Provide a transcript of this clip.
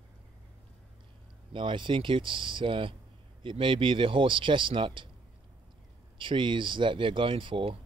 Now I think it may be the horse chestnut trees that they're going for.